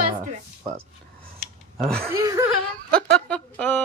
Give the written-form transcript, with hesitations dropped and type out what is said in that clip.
First.